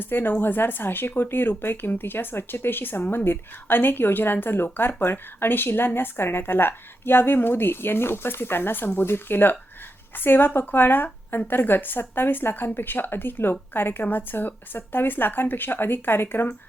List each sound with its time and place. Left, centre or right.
0.0 s speech: left